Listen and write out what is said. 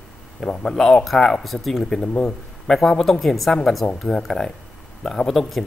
ເຫັນບໍ່? ມັນລະອອກຄ່າອອກເປັນ string ຫຼືເປັນ number ໝາຍຄວາມວ່າເຮົາບໍ່ຕ້ອງຂຽນຊ້ຳກັນສອງເທື່ອກໍໄດ້ເນາະ ເຮົາບໍ່ຕ້ອງຂຽນ.